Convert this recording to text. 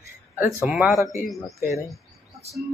अरे सोमवार की बात कह रहे हैं।